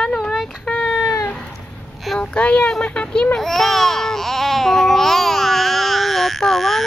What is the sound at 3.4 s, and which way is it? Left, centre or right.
Baby cry, centre.